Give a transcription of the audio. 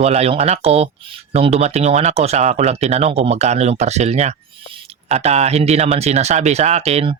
Wala yung anak ko. Nung dumating yung anak ko, saka ko lang tinanong kung magkano yung parcel niya. At hindi naman sinasabi sa akin.